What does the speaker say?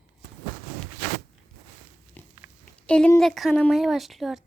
Elimde kanamaya başlıyor.